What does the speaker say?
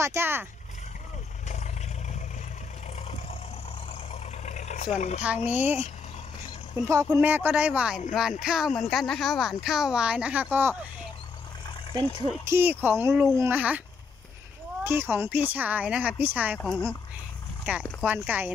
จ้า ส่วนทางนี้ คุณพ่อคุณแม่ก็ได้หว่านข้าวเหมือนกันนะคะ หว่านข้าวไว้นะคะ ก็เป็นที่ของลุงนะคะ ที่ของพี่ชายนะคะ พี่ชายของไก่ควานไก่